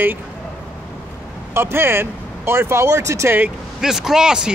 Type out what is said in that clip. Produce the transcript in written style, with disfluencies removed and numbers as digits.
A pen, or if I were to take this cross here,